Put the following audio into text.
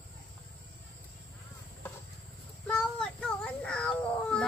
Mau.